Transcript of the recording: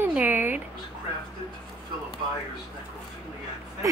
Nerd. Was crafted to fulfill a buyer's necrophiliac.